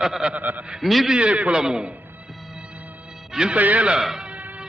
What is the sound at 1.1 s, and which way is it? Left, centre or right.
Speech, right.